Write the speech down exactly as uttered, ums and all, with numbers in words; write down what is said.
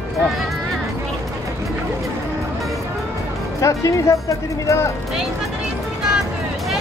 어. 자, 팀 인사 부탁드립니다. 네, 인사드리겠습니다. 둘, 셋.